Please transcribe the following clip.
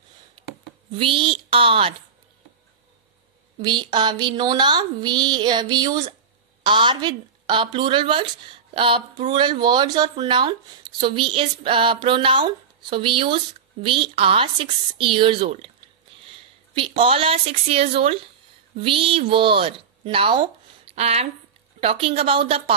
We are. We know now we use are with plural words or pronoun. So we is pronoun. So we use we are 6 years old. We all are 6 years old. We were. Now I am talking about the